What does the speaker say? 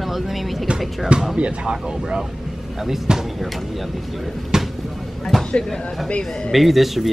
And they made me take a picture of them. Be a taco, bro. At least let me here. Let me at least do it. Sugar, baby. Maybe this should be.